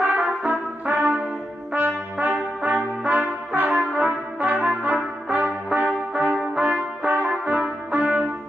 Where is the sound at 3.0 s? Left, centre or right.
Right.